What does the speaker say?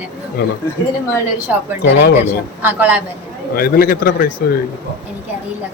ആണോ? ഇതിന് മുകളിലൊരു ഷോപ്പുണ്ട്. കൊളാബാണോ? ആ, കൊളാബ് തന്നെ. ഇതിനൊക്കെ എത്ര പ്രൈസ് വരും? എനിക്കറിയില്ല.